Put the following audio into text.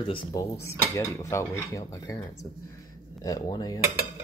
This bowl of spaghetti without waking up my parents at 1 a.m.